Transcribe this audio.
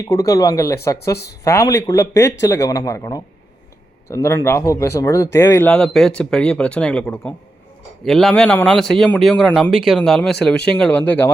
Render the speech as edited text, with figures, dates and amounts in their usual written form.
கொடுக்கல் வாங்கல சக்ஸஸ். ஃபேமிலிக்குள்ளே பேச்சில் கவனமாக இருக்கணும். சந்திரன் ராகு பேசும்பொழுது தேவையில்லாத பேச்சு பெரிய பிரச்சனைகளை கொடுக்கும். எல்லாமே நம்மளால் செய்ய முடியுங்கிற நம்பிக்கை இருந்தாலுமே சில விஷயங்கள் வந்து.